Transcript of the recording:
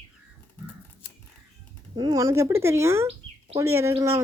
உனக்கு எப்படி தெரியும் கோழி இறகுலாம்?